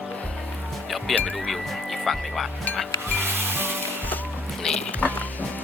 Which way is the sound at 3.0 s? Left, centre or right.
Right.